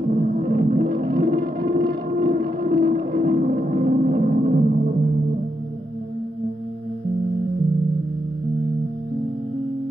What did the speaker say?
(no speech)